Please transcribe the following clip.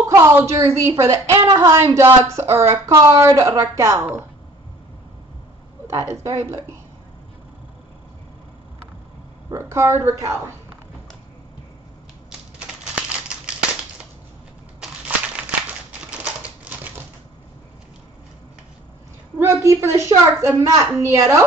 Call jersey for the Anaheim Ducks, Rickard Rakell. That is very blurry. Rickard Rakell. Rookie for the Sharks of Matt Nieto.